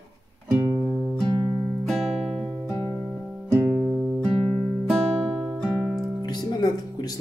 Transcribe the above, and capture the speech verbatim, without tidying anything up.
Prisimenat, kuris